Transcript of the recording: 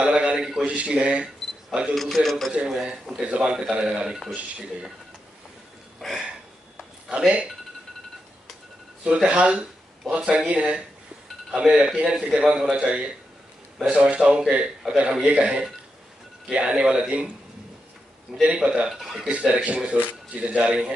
ताला लगाने की कोशिश की गई है और जो दूसरे लोग बचे हुए हैं, उनके ज़बान पे ताला लगाने की कोशिश की गई है। हमें सूरत हाल बहुत संगीन है, हमें यकीनन फ़िक्रमंद होना चाहिए। मैं समझता हूँ कि अगर हम ये कहें कि आने वाला दिन, मुझे नहीं पता कि किस डायरेक्शन में चीज़ें जा रही हैं।